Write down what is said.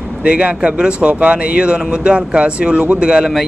Deegaanka Biris Qooqaani, iyadoona muddo halkaasi lagu dagaalamay.